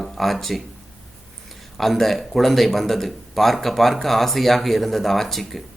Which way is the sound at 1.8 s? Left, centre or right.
Centre.